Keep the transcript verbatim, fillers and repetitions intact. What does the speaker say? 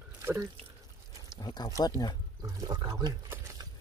Ở đây. Ở cao phết nha. Ừ, ở cao ghê.